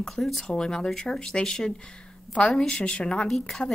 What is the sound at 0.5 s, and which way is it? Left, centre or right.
Speech, centre.